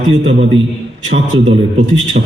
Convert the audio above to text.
জাতীয়তাবাদী ছাত্র দলের প্রতিষ্ঠাতা।